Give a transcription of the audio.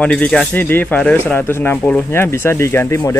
Modifikasi di Vario 160 nya bisa diganti model.